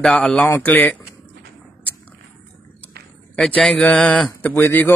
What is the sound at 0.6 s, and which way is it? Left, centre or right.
Speech, centre.